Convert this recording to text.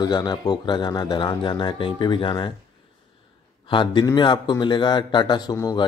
जाना है, पोखरा जाना है, धरान जाना है, कहीं पे भी जाना है। हाँ, दिन में आपको मिलेगा टाटा सुमो।